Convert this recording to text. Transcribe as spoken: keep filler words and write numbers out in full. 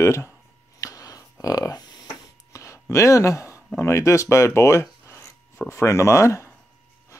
Good. Uh, then I made this bad boy for a friend of mine.